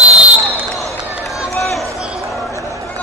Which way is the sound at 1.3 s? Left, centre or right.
Left.